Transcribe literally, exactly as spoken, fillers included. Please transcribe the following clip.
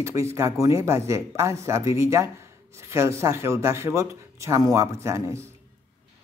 სიტყვის გაგონებაზე პანსა ვირიდან სახელდახელოდ ჩამოაბრძანეს.